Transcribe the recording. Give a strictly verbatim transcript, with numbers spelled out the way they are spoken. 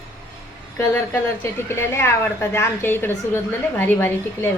Colour कलरच्या टिकल्या लय आवडतात. आमच्या इकडं सुरतला लय भारी भारी टिकल्या.